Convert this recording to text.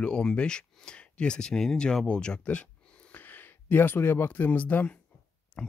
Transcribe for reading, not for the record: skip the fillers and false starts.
15 C seçeneğinin cevabı olacaktır. Diğer soruya baktığımızda